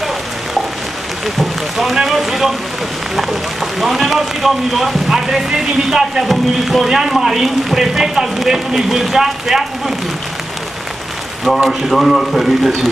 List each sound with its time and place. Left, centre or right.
1.2 s a sound: centre
2.0 s speech: centre
3.8 s speech: centre
11.6 s speech: centre